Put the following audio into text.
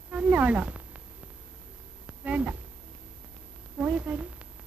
നല്ല ആളാ. വേണ്ട, പോയ കാര്യം.